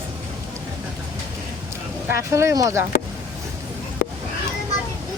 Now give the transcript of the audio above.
আসলেই মজা।